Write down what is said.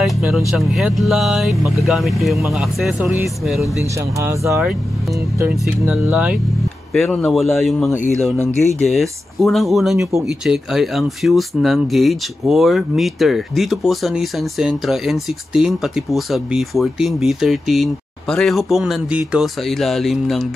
Meron siyang headlight, magagamit nyo yung mga accessories, meron din siyang hazard, turn signal light. Pero nawala yung mga ilaw ng gauges. Unang-una nyo pong i-check ay ang fuse ng gauge or meter. Dito po sa Nissan Sentra N16, pati po sa B14, B13, pareho pong nandito sa ilalim ng